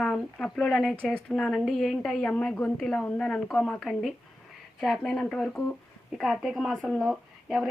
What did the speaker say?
Upload అనేది చేస్తున్నానండి. ఏంటా ఈ అమ్మాయి గొంతు ఇలా ఉందని అనుకోమాకండి. చేతనైనంత వరకు ఈ కార్తీక మాసంలో ఎవరైతే.